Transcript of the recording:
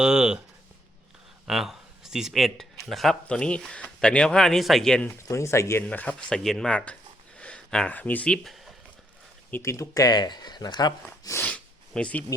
อร์ อ้าว41นะครับ ตัวนี้แต่เนื้อผ้านี้ใส่เย็น ตัวนี้ใส่เย็นนะครับ ใส่เย็นมาก มีซิป มีตีนตุ๊กแกนะครับ มีซิปมี